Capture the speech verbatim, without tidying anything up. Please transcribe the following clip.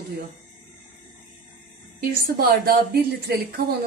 Oluyor. Bir su bardağı bir litrelik kavanoz.